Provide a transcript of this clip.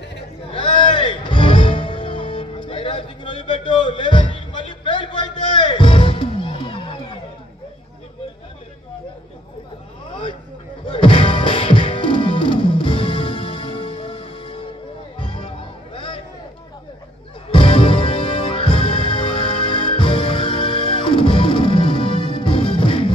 వదిలిపెట్టు, లేదంటే మళ్ళీ పేలిపోయింది.